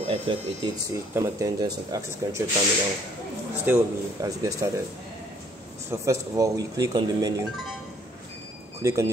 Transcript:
Airclerk 880 time attendance and access control terminal. Stay with me as we get started. So first of all, we click on the menu, click on